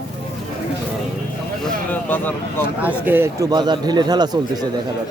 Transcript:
রসুনের বাজার কম। আজকে একটু বাজার ঢিলে ঢালা চলতেছে দেখা যাচ্ছে।